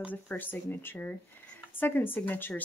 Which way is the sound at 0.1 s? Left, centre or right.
Left.